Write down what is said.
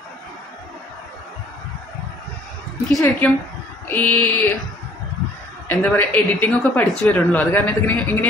എനിക്ക് ശരിക്കും ഈ എന്താ പറയുക, എഡിറ്റിംഗ് ഒക്കെ പഠിച്ചു വരുള്ളൂ. അത് കാരണം ഇതിങ്ങനെ ഇങ്ങനെ.